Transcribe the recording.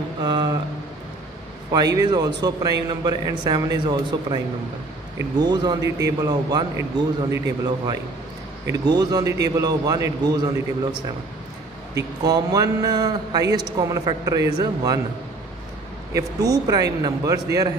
5 is also a prime number and 7 is also prime number. It goes on the table of 1, it goes on the table of 5. It goes on the table of 1, it goes on the table of 7. The common highest common factor is 1. If two prime numbers, they are